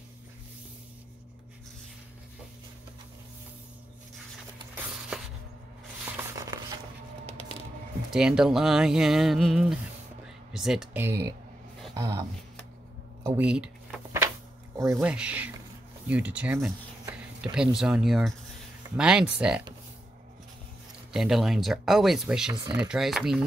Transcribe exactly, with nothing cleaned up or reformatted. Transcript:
Dandelion. Is it a, um, a weed or a wish? You determine. Depends on your mindset. Dandelions are always wishes, and it drives me